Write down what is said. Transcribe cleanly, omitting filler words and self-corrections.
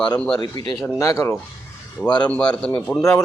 વારંવાર રિપીટેશન ના કરો, વારંવાર તમે પુનરાવર્તન.